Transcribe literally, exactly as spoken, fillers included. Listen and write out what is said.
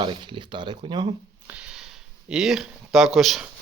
Ліхтарик у нього. І також.